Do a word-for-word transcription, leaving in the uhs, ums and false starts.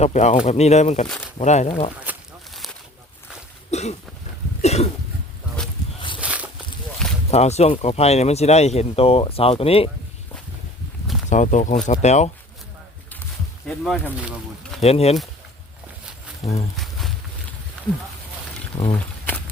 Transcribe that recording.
เจ้าไปเอาแบบนี้เลยมันก็บ่ได้แล้วเนาะ ถ้าเอาช่วงกอไผ่เนี่ยมันสิได้เห็นโตเสาตัวนี้ เสาโตของเสาแต๋ว เห็นบ่ทำนี่บ่บุญ เห็นเห็น อืม อืม